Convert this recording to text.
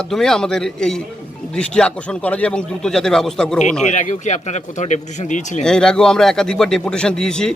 মাধ্যমে আমাদের এই দৃষ্টি আকর্ষণ করা যায় এবং দ্রুত যাতে ব্যবস্থা গ্রহণ হয়। এর আগেও কি আপনারা কোথাও ডেপুটেশন দিয়েছিলেন? এর আগেও আমরা একাধিকবার ডেপুটেশন দিয়েছি।